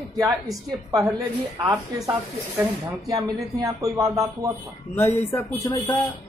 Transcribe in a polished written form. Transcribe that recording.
क्या इसके पहले भी आपके साथ कहीं धमकियां मिली थी या कोई वारदात हुआ था? नहीं, ऐसा कुछ नहीं था।